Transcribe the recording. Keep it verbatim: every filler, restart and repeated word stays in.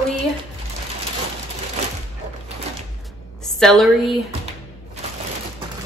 Celery.